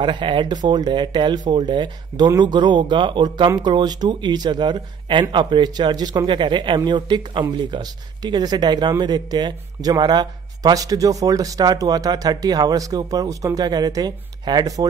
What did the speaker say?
Head fold है, tell fold है, दोनों ग्रो होगा और come close to each other and aperture, जिसको हम क्या कह रहे हैं, एमनियोटिक अम्बिलिकस। ठीक है, जैसे डायग्राम में देखते हैं, जो हमारा फर्स्ट जो फोल्ड स्टार्ट हुआ था 30 आवर्स के ऊपर, उसको हम क्या कह रहे थे, हेड फोल्ड।